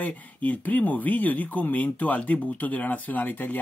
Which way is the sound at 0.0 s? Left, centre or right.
Left.